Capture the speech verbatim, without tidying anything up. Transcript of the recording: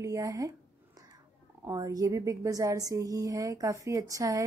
लिया है और ये भी बिग बाज़ार से ही है, काफ़ी अच्छा है।